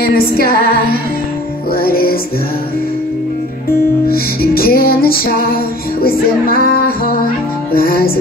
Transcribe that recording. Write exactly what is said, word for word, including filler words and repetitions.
In the sky, what is love? And can the child within my heart rise?